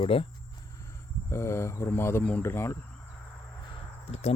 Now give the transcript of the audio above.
விட ஒரு மாதம் 3 நாள் இப்படித்தான்.